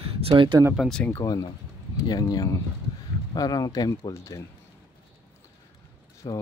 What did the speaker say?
So ito napansin ko, no. Yan yung parang temple din. So